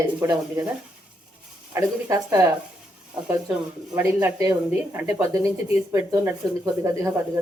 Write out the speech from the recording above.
ఇది కూడా ఉంది కదా, అడుగుది కాస్త కొంచెం వడిలినట్టే ఉంది. అంటే పొద్దున్నుంచి తీసి పెడుతున్నట్టుంది కొద్ది కొద్దిగా కొద్ది.